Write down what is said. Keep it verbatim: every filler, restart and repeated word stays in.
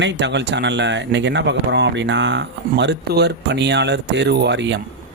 தகவல் சேனலில் இன்றைக்கி என்ன பார்க்க போகிறோம் அப்படின்னா, மருத்துவர் பணியாளர் தேர்வு வாரியம்.